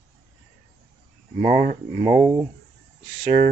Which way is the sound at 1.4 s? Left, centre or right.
Right.